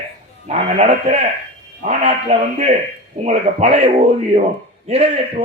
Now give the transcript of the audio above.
நாங்க நடத்துற மாநாட்டில் வந்து உங்களுக்கு பழைய ஊதியம் நிறைவேற்றுவோம்.